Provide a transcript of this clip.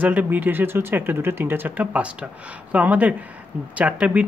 রেজাল্টে বিট এসেছে হচ্ছে একটা, দুটো, তিনটা, চারটা, পাঁচটা। তো আমাদের চারটা বিট।